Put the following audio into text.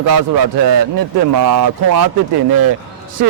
ကားဆိုတာထက်နှစ်သစ်မှာခွန်အားသစ်တွေနဲ့ရှေ့။